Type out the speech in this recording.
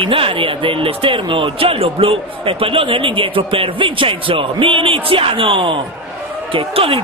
In area dell'esterno giallo-blu e pallone all'indietro per Vincenzo Miliziano, che con il